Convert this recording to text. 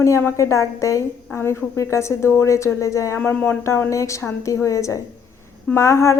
আমাকে ডাক দেয়, আমি ফুপির কাছে দৌড়ে চলে যাই, আমার মনটা অনেক শান্তি হয়ে যায়। মা হারা।